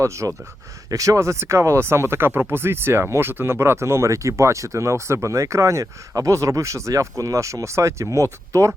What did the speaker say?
Жодних. Якщо вас зацікавила саме така пропозиція, можете набирати номер, який бачите на себе на екрані, або зробивши заявку на нашому сайті Motor.